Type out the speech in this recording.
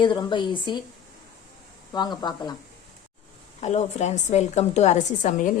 இது ரொம்ப ஈஸி, வாங்க பார்க்கலாம். Hello friends, welcome to Arasi சமையல்.